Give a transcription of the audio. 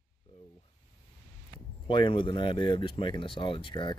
So playing with an idea of just making a solid striker.